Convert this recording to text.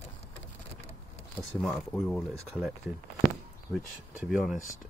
That's the amount of oil that is collected, which, to be honest,